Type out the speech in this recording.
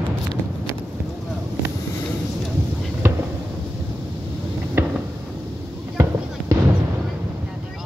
There will be like 30.